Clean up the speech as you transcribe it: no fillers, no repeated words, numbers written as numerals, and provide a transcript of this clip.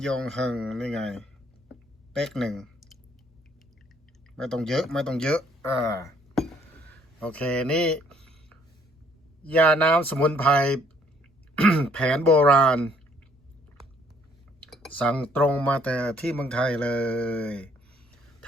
ยองเฮงนี่ไง เป๊กหนึ่ง ไม่ต้องเยอะ ไม่ต้องเยอะ โอเค นี่ ยาน้ำสมุนไพร แผนโบราณ สั่งตรงมาแต่ที่เมืองไทยเลย